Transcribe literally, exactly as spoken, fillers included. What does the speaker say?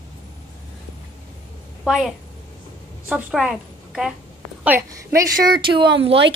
Wyatt, subscribe, okay? Oh yeah, make sure to um like.